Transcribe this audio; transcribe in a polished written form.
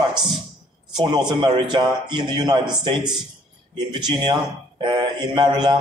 Trucks for North America in the United States, in Virginia, in Maryland.